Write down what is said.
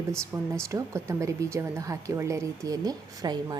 Table ಸ್ಪೂನ್ನಷ್ಟು ಕೊತ್ತಂಬರಿ ಬೀಜವನ್ನು ಹಾಕಿ ಒಳ್ಳೆ ರೀತಿಯಲ್ಲಿ ಫ್ರೈ ಮಾಡಿ.